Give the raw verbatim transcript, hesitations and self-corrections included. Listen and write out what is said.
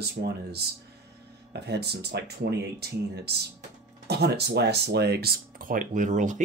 This one is, I've had since like twenty eighteen. It's on its last legs, quite literally.